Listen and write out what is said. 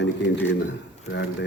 ബഹുമാനിക്കുകയും ചെയ്യുന്ന ഒരാളുടെ.